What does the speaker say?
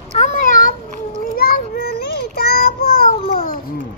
Ama ya biraz böyle kitabı olmuş.